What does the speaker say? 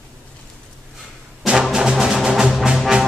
(no speech)